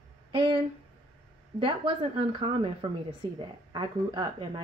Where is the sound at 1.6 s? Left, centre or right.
Right.